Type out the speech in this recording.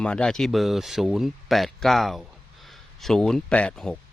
มาได้ที่เบอร์ 089 086